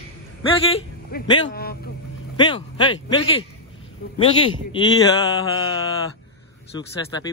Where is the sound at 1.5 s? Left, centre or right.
Left.